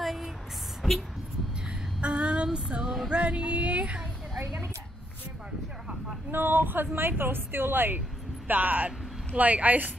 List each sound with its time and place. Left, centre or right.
0.0 s a sound: centre
2.0 s female singing: right
3.1 s speech: right
6.3 s a woman's voice: right